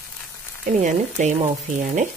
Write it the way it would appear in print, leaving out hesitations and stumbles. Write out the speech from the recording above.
ഇനി ഞാൻ flame off ചെയ്യാണ്.